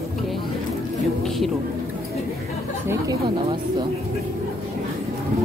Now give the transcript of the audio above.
이렇게 6kg 3개가 나왔어.